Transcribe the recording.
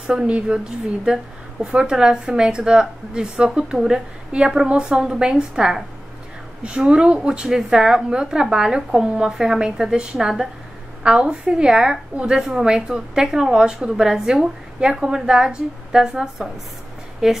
Seu nível de vida, o fortalecimento de sua cultura e a promoção do bem-estar. Juro utilizar o meu trabalho como uma ferramenta destinada a auxiliar o desenvolvimento tecnológico do Brasil e a comunidade das nações.